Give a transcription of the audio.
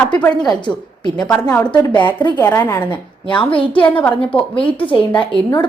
തപ്പിപ്പഴഞ്ഞ് കളിച്ചു. പിന്നെ പറഞ്ഞ അവിടുത്തെ ഒരു ബേക്കറി കയറാനാണെന്ന്. ഞാൻ വെയിറ്റ് ചെയ്യാന്ന് പറഞ്ഞപ്പോ വെയിറ്റ് ചെയ്യണ്ട, എന്നോട്.